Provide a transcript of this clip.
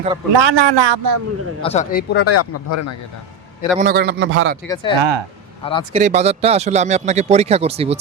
খারাপ করলাম? না না না, আপনার মন খারাপ। আচ্ছা, এই পুরাটাই আপনার, ধরেন আগে এটা মনে করেন আপনার ভাড়া, ঠিক আছে? হ্যাঁ। আর আজকের এই বাজারটা আসলে আমি আপনাকে পরীক্ষা করছি, বুঝছেন?